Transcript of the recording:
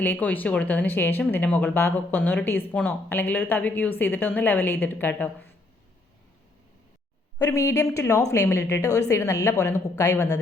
ഇതിലേക്ക് ഒഴിച്ച് കൊടുത്തതിന് ശേഷം ഇതിന്റെ മുകൾ ഭാഗമൊക്കെ ഒന്ന് ഒരു ടീസ്പൂണോ അല്ലെങ്കിൽ ഒരു തവിയൊക്കെ യൂസ് ചെയ്തിട്ട് ഒന്ന് ലെവൽ ചെയ്തെടുക്കാം കേട്ടോ. ഒരു medium to law ഫ്ലെയിമിലിട്ടിട്ട് ഒരു സൈഡ് നല്ല പോലെ ഒന്ന് കുക്കായി വന്നതിന്.